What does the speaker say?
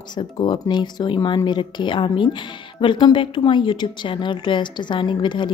सबको अपने हिफ्ज़ ईमान में रखे, आमीन। Welcome back to my YouTube channel dress designing with.